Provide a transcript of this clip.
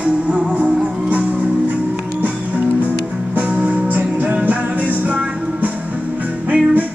Tender love is blind.